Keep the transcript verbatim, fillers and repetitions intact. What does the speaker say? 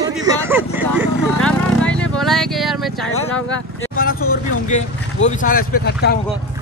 कामरान भाई ने बोला है कि यार मैं चाय पिलाऊंगा। एक बारह सौ और भी होंगे, वो भी सारा इस पे खर्चा होगा।